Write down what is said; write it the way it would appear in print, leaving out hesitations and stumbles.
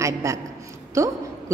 I back. तो।